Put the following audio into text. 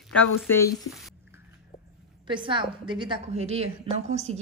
Pra vocês. Pessoal, devido à correria, não consegui.